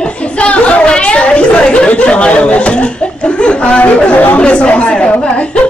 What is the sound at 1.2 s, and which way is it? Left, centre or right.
Speech, left.